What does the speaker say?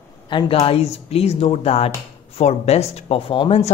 And guys, please note that for Best Performance